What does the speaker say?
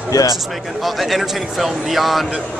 Let's just make an entertaining film beyond.